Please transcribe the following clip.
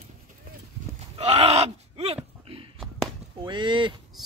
Oi.